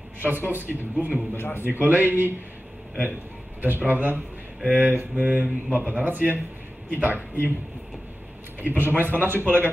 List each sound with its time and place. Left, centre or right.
0.2 s speech: right
1.3 s a man's voice: left
1.7 s speech: right
3.6 s speech: right
8.5 s speech: right